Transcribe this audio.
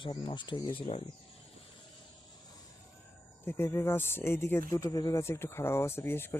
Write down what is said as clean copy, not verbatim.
সব নষ্ট হয়ে গিয়েছিলো আর কি। তো পেঁপে গাছ, এইদিকে দুটো পেঁপে গাছ একটু খারাপ অবস্থা, বিশেষ করে।